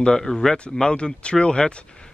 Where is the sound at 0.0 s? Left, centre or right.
Centre.